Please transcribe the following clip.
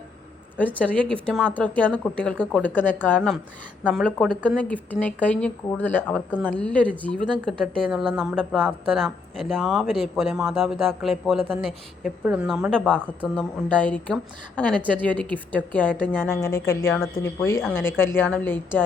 ഒരു ചെറിയ ഗിഫ്റ്റ് മാത്രമൊക്കെയാണ് കുട്ടികൾക്ക് കൊടുക്കുന്നത്. കാരണം നമ്മൾ കൊടുക്കുന്ന ഗിഫ്റ്റിനെ കഴിഞ്ഞ് കൂടുതൽ അവർക്ക് നല്ലൊരു ജീവിതം കിട്ടട്ടെ എന്നുള്ള നമ്മുടെ പ്രാർത്ഥന എല്ലാവരെ പോലെ, മാതാപിതാക്കളെ പോലെ തന്നെ എപ്പോഴും നമ്മുടെ ഭാഗത്തുനിന്നും ഉണ്ടായിരിക്കും. അങ്ങനെ ചെറിയൊരു ഗിഫ്റ്റൊക്കെ ആയിട്ട് ഞാൻ അങ്ങനെ കല്യാണത്തിന് പോയി. അങ്ങനെ കല്യാണം ലേറ്റായി.